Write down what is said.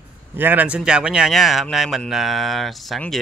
Giang Gia Đình xin chào cả nhà nha. Hôm nay mình sẵn dịp.